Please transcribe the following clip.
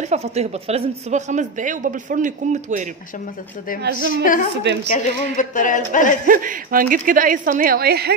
فتهبط، فلازم تسيبوها 5 دقايق وباب الفرن يكون متوارب عشان ما تتصدمش. عشان ما تتصدمش. كلمهم بالطريقة البلدي. وهنجيب كده اي صينية أو اي حاجة.